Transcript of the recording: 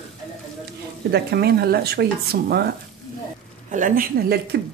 بدها كمان هلا شوية سماق. هلا نحن للكبة.